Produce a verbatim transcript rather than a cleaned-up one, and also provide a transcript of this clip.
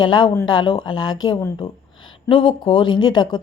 ఎలా ఉండాలో అలాగే ఉండు. నువ్వు కోరింది దక్కు.